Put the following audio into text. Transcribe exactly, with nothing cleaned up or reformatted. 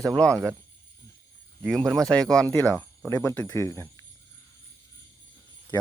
สำรองก็ ยืมเพิ่นมาใส่ก่อนที่แล้วตัวนี้เพิ่นตึกถือกัน